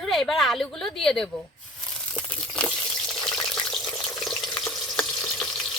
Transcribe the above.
এবার আলুগুলো দিয়ে দেব।